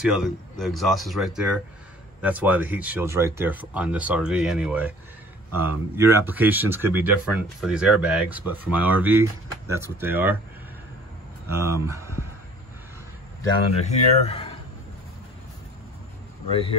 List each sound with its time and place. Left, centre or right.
0.0 s speech: centre
11.4 s speech: centre
13.7 s speech: left
16.4 s speech: left